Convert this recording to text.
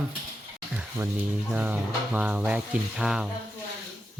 วันนี้ก็มาแวะกินข้าว